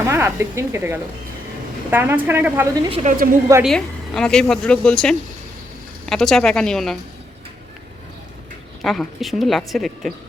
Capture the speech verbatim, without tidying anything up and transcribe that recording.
আমার অর্ধেক দিন কেটে গেল। তার মাঝখানে একটা ভালো জিনিস, সেটা হচ্ছে মুখ বাড়িয়ে আমাকে এই ভদ্রলোক বলছেন, এত চাপ একা নিও না। আহা, কি সুন্দর লাগছে দেখতে।